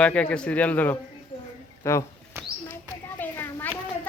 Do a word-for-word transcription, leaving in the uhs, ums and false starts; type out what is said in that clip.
একে একে সিরিয়াল ধরো, যাও। যাবে না।